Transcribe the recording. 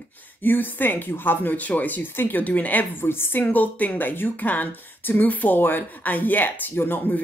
You think you have no choice. You think you're doing every single thing that you can to move forward, and yet you're not moving.